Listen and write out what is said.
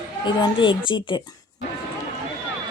இது வந்து எக்ஸிட்டு.